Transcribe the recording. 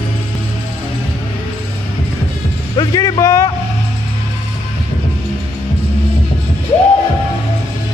Let's get it, boy.